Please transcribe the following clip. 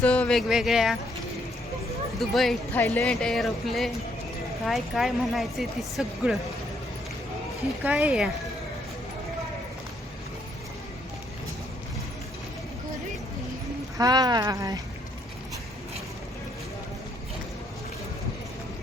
वेगवेगळ्या Dubai, Thailand, aeroplane, काय काय म्हणायचे ती सगळं. ही काय आहे? हाय.